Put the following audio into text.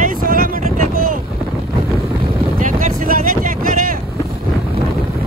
16 metre turbo. Check कर शहजादे, check कर।